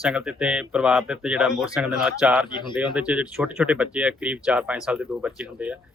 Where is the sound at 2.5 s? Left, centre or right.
Centre.